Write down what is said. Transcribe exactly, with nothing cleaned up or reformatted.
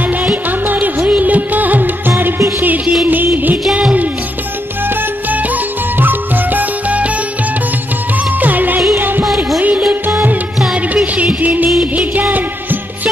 কালাই আমার হইল কাল, তার বিষে যে নেই ভেজাল। কালাই আমার হইল কাল, তার বিষে যে নেই ভেজাল।